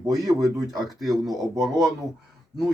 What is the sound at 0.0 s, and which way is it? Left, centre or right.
Speech, right.